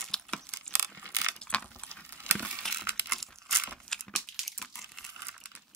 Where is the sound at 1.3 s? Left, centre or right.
Left.